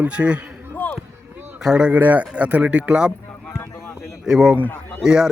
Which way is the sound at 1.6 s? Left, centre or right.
Centre.